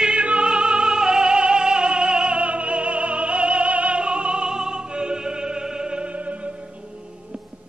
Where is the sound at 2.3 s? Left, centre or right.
Right.